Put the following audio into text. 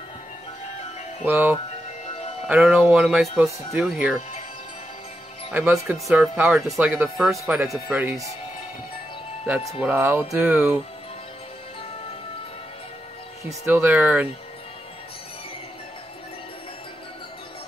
Well, I don't know what am I supposed to do here. I must conserve power just like in the first Five Nights at Freddy's. That's what I'll do. He's still there and...